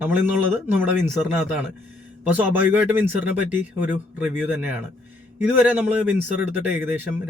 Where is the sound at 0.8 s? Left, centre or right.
Centre.